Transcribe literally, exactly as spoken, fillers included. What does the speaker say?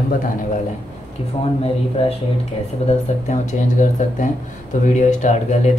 हम बताने वाले हैं कि फ़ोन में रिफ्रेश रेट कैसे बदल सकते हैं और चेंज कर सकते हैं। तो वीडियो स्टार्ट कर लेते।